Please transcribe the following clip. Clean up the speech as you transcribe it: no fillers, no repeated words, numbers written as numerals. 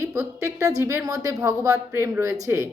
প্রত্যেকটা জীবের মধ্যে ভগবত প্রেম রয়েছে।